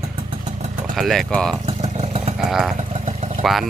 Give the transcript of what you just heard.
ก็ขั้นแรกก็ คว้าน